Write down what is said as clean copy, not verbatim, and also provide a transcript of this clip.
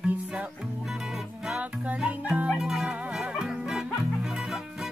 Sa ulog nga kalingawan.